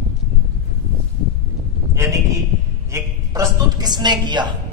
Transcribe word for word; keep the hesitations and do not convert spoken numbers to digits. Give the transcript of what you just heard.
यानी कि ये प्रस्तुत किसने किया?